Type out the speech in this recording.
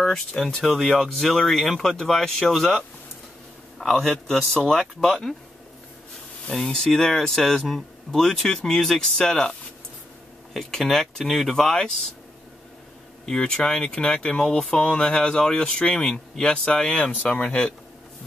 First, until the auxiliary input device shows up, I'll hit the select button, and you see there it says Bluetooth music setup. Hit connect to new device. You're trying to connect a mobile phone that has audio streaming. Yes, I am. So I'm going to hit